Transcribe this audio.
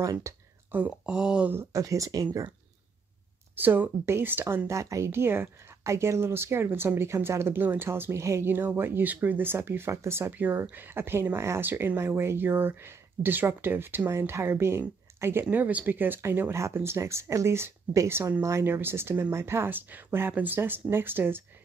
Brunt of all of his anger. So based on that idea, I get a little scared when somebody comes out of the blue and tells me, hey, you know what? You screwed this up. You fucked this up. You're a pain in my ass. You're in my way. You're disruptive to my entire being. I get nervous because I know what happens next, at least based on my nervous system and my past. What happens next is